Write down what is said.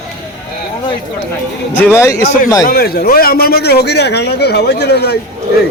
জি ভাই, স্পট নাই। ওই আমার মধ্যে হকিরা খানাকে খাওয়াইছে না নাই।